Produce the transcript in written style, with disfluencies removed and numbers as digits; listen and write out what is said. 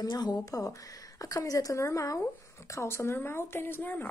A minha roupa, ó. A camiseta normal, calça normal, tênis normal.